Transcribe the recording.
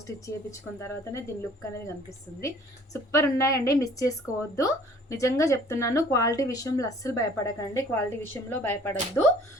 Stitch చేయించుకున్న తర్వాతనే దీని లుక్ అనేది కనిపిస్తుంది. సూపర్ ఉన్నాయండి, మిస్ చేసుకోవద్దు. నిజంగా చెప్తున్నాను, క్వాలిటీ విషయంలో అస్సలు భయపడకండి, క్వాలిటీ విషయంలో భయపడద్దు.